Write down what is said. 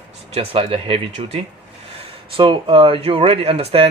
Just like the heavy duty. So you already understand.